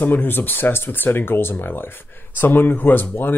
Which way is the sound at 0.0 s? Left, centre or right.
Left.